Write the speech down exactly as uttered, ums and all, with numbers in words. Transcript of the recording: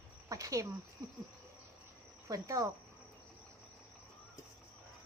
ปลาเค็ม ฝนตก